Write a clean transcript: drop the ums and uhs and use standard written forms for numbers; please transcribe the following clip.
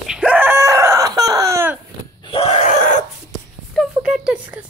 Don't forget to discuss.